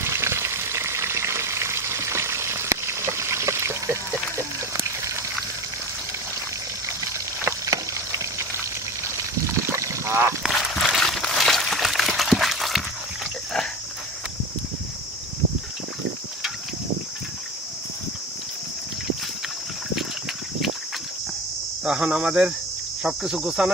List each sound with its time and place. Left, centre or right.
0.0 s frying: right
4.4 s a sound: right
6.8 s boiling: right
9.6 s duck: right
10.5 s a sound: centre
21.8 s cricket: centre